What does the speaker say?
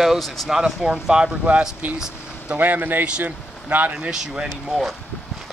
It's not a formed fiberglass piece. Delamination, not an issue anymore.